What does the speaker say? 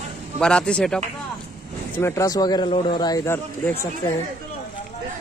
बाराती सेटअप, इसमें ट्रस वगैरह लोड हो रहा है, इधर देख सकते हैं।